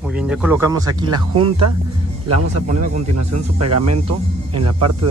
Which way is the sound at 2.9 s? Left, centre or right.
Right.